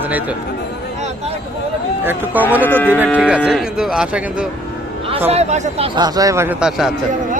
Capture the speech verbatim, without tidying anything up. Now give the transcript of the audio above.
এই তো একটু কম হলে তো দিবেন, ঠিক আছে, কিন্তু আশা কিন্তু আশায় বাসে তাসা। আচ্ছা।